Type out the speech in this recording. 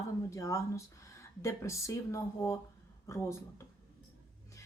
Діагноз депресивного розладу.